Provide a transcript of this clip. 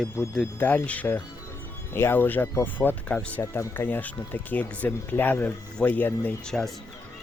Будуть дальше. Я вже пофоткався, там, конечно, такі екземпляри в воєнний час.